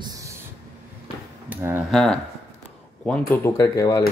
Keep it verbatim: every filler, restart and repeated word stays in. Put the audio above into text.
Ajá. ¿Cuánto tú crees que vale?